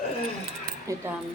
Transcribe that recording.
এটা আমি।